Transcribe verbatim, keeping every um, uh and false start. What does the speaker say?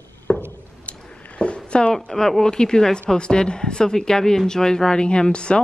So, but we'll keep you guys posted. Sophie, Gabby enjoys riding him so